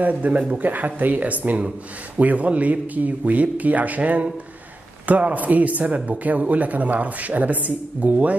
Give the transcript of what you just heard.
ما البكاء حتى ييأس منه، ويظل يبكي ويبكي عشان تعرف إيه سبب بكائه، ويقول لك أنا ما أعرفش، أنا بس جوايا.